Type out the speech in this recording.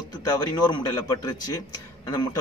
தவறி இன்னொரு முட்டையில் பட்டுருச்சு. அந்த முட்டை.